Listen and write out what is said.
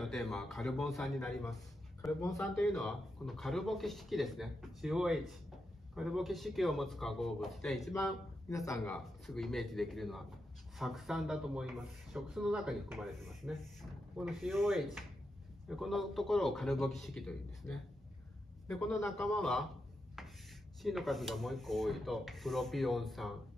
のテーマはカルボン酸になります。カルボン酸というのはこのカルボキシ基ですね。 COH。カルボキシ基を持つ化合物で、一番皆さんがすぐイメージできるのは酢酸だと思います。食酢の中に含まれてますね。この COH、このところをカルボキシ基というんですね。で、この仲間は C の数がもう一個多いとプロピオン酸。